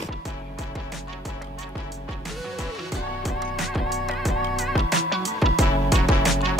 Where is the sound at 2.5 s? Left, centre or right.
Centre.